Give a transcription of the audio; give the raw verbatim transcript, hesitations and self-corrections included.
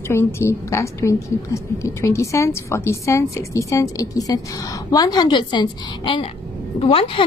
twenty plus twenty plus twenty, twenty cents, forty cents, sixty cents, eighty cents, one hundred cents. And one hundred.